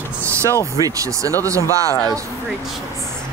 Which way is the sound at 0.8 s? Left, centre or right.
Right.